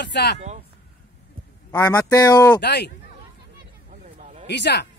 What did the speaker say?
Forza! Vai Matteo! Dai! Isa!